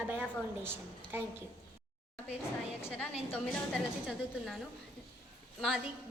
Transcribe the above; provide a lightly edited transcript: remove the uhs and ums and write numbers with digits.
Abhaya Foundation. Thank you. నా పేరు సాయి అక్షర. నేను 9వ తరగతి చదువుతున్నాను. మాది.